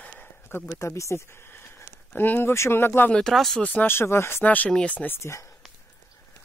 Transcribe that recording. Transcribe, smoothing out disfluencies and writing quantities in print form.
Как бы это объяснить? В общем, на главную трассу с нашей местности.